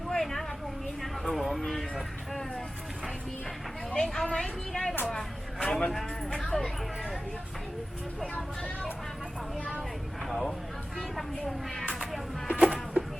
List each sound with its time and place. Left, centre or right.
0.1 s a sound: centre
1.2 s speech: centre
4.0 s a woman's voice: centre
5.9 s speech: centre
10.2 s a woman's voice: centre
12.5 s a sound: right